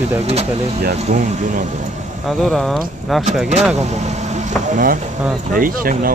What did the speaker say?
Даги хеле. Ягон ҷо надорам. Надора, нақшаги ягон бо? На? Ҳеҷ як.